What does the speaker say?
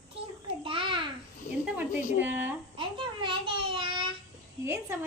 ಎಂತ ಮಾಡ್ತಾ ಇದ್ದೀರಾ? ಏನು?